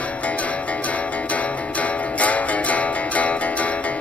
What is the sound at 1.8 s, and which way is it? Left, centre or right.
Music, left.